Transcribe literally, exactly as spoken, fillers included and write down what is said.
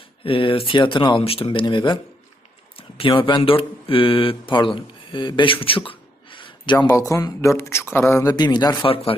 E, fiyatını almıştım benim eve. Pimapen dört e, pardon e, beş buçuk, cam balkon dört buçuk. Aralarında bir milyar fark var.